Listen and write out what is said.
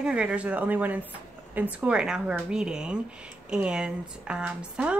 Second graders are the only one in school right now who are reading, and some